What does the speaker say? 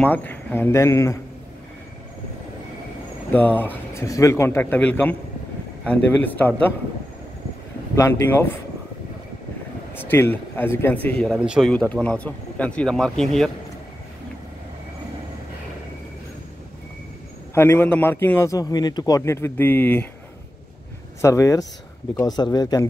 Mark, and then the civil contractor will come and they will start the planting of steel. As you can see here, I will show you that one also. You can see the marking here, and even the marking also we need to coordinate with the surveyors, because surveyor can